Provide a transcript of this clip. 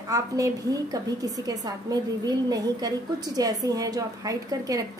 आपने भी कभी किसी के साथ में रिवील नहीं करी। कुछ चीज़ें ऐसी हैं जो आप हाइड करके रखते।